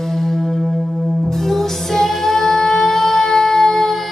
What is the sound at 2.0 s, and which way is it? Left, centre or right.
Music, centre.